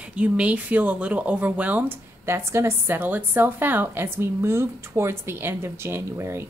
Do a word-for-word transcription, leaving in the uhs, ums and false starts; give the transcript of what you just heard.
You may feel a little overwhelmed. That's gonna settle itself out as we move towards the end of January.